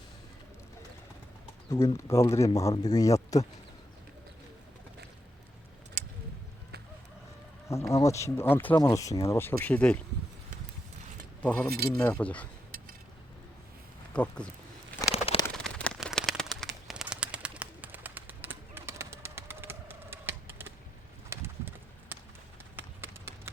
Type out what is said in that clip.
Bugün kaldırayım bakalım. Bugün yattı. Yani amaç şimdi antrenman olsun yani. Başka bir şey değil. Bakalım bugün ne yapacak. Kalk kızım.